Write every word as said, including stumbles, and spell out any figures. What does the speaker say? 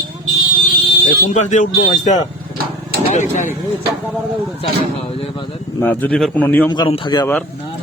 এই কোন পাশ দিয়ে উঠবো ভাইসা? না, যদি ফের কোনো নিয়ম কানুন থাকে আবার।